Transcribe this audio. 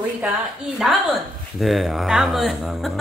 저희가 이 남은 네, 남은.